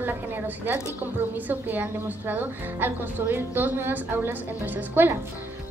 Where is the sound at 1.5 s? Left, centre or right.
Right.